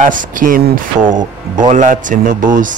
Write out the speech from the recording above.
Asking for Bola Tinubu's.